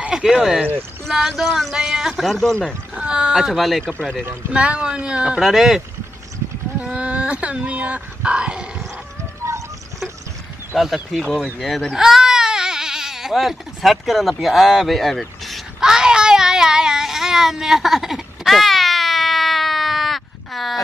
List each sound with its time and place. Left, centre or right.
0.1 s speech: centre
2.9 s a sound: centre
3.8 s speech: centre
4.3 s speech: centre
6.8 s speech: centre
10.7 s baby cry: centre